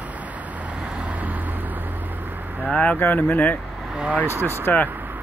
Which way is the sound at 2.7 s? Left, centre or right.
Left.